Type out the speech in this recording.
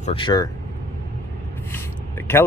For sure. The Kelly.